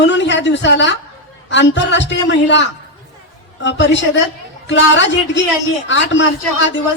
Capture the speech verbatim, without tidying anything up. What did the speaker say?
म्हणून ह्या दिवसाला आंतरराष्ट्रीय महिला अ, परिषदेत क्लारा झेटगी यांनी आठ मार्च हा दिवस.